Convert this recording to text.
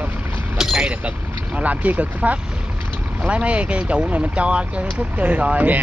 Chặt cây là cực. Mà làm chi cực Phát. Lấy mấy cây trụ này mình cho thức chơi rồi.